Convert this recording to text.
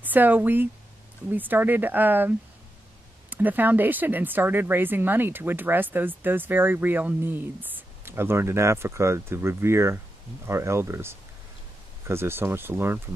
So we started the foundation and started raising money to address those very real needs. I learned in Africa to revere our elders because there's so much to learn from.